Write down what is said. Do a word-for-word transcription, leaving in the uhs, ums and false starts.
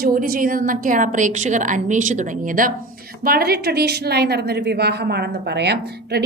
ജോലി ചെയ്യുന്നതെന്നൊക്കെയാണ് പ്രേക്ഷകർ അന്വേഷിച്ചു തുടങ്ങിയത്. വളരെ ട്രഡീഷണലായി നടന്നൊരു വിവാഹമാണെന്ന് പറയാം.